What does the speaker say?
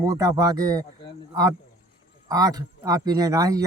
મોટા ભાગે આ હાથ આપીને નાહી.